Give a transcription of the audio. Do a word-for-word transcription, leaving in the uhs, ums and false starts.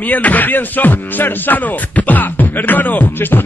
Pienso ser sano, paz, hermano, si estás.